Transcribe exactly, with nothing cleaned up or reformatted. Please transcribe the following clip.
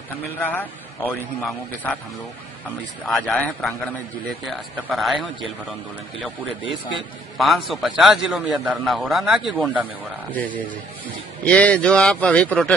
मिल रहा है और इन्हीं मांगों के साथ हम लोग हम इस आज आए हैं प्रांगण में, जिले के स्तर पर आए हैं जेल भरो आंदोलन के लिए। और पूरे देश के पाँच सौ पचास जिलों में यह धरना हो रहा, ना कि गोंडा में हो रहा है। जी जी जी, जी। ये जो आप अभी प्रोटेस्ट।